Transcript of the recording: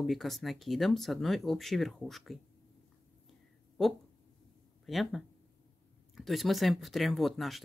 Столбика с накидом с одной общей верхушкой. Оп. Понятно? То есть мы с вами повторяем вот наш.